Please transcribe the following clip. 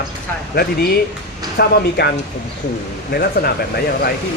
ใช่ครับ และทีนี้ทราบว่ามีการข่มขู่ในลักษณะแบบไหนอย่างไรที่